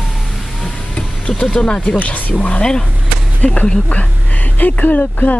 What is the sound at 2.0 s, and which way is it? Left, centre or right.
Speech, left.